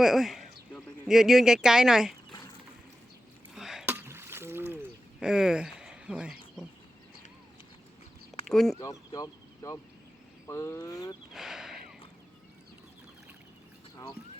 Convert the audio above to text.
ยโอ้ย ยืนไกลๆหน่อย เออโอ้ย กู จมจมจม ปื๊ด เอา